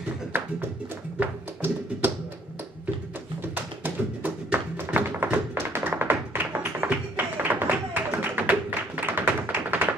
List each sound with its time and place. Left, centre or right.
0.3 s tap: right
3.5 s tap: right
6.8 s flamenco: right